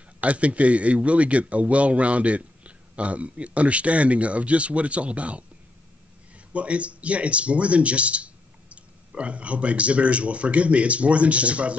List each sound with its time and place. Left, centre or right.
0.2 s speech: right
6.5 s speech: right